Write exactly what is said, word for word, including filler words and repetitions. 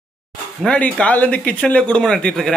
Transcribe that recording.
முன்னாடி காலையிலேருந்து கிச்சன்லேயே குடும்பம் நடத்திட்டு இருக்கிற.